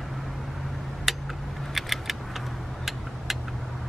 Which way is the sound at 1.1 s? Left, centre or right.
Centre.